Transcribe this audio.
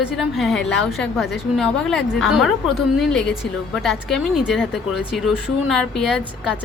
বলেছিলাম হ্যাঁ হ্যাঁ লাউ শাক ভাজা। শুনে অবাক লাগছে তো? আমারও প্রথম দিন লেগেছিল, বাট আজকে আমি নিজের হাতে করেছি। রসুন আর পেঁয়াজ কাঁচা।